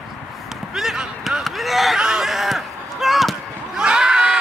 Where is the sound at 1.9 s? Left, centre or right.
Centre.